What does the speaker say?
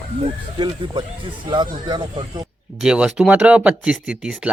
મુશ્કેલથી 25 લાખ રૂપિયાનો ખર્ચો. જે વસ્તુ માત્ર 25થી 30.